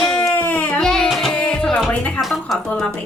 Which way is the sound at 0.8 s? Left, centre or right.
Centre.